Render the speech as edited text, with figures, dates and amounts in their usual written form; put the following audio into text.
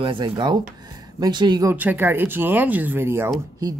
As I go, make sure you go check out Itchy Ange's video. He